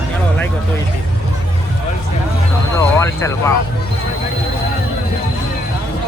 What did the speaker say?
મેળો લાગ્યો તોય. જો હોલસેલ ભાવ.